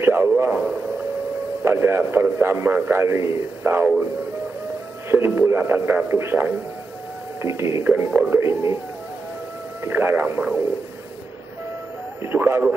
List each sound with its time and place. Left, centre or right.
0.0 s a man's voice: right
1.6 s a man's voice: right
5.1 s a man's voice: right
7.9 s a man's voice: right
8.4 s speech: right
9.8 s a man's voice: right
12.2 s a man's voice: right